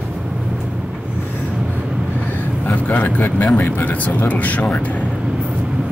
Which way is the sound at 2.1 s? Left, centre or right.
Left.